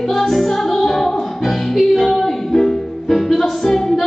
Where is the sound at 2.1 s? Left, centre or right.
Centre.